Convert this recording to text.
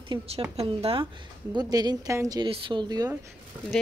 Çapında bu derin tenceresi oluyor ve